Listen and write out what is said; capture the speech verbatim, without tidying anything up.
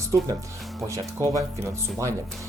Наступне — початкове фінансування.